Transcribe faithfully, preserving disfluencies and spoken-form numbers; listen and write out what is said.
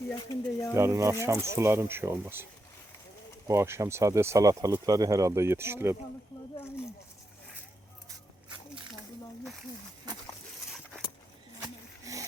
Yakında yağmur Yarın akşam sularım şey olmaz. Bu akşam sade salatalıkları herhalde yetiştirebilirim. Salatalıkları aynı. İnşallah yeter.